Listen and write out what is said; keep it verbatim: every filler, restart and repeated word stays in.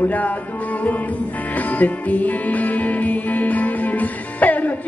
Enamorado de ti. Pero